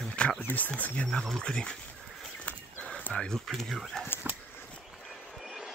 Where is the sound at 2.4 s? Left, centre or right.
Left.